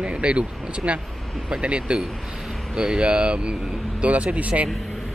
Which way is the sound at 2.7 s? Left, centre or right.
Centre.